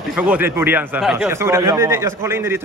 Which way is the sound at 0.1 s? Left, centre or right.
Centre.